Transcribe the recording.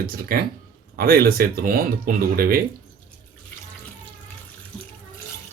வச்சுருக்கேன். அதை இதில் சேர்த்துருவோம் அந்த பூண்டு கூடவே.